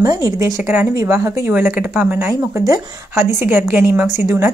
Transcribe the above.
නිර්දේශ කරන්නේ විවාහක යුවලකට පමණයි. මොකද හදිසි ගැබ් ගැනීමක් සිදු වුණත්.